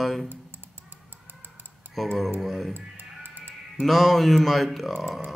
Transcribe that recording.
Over y. Now you might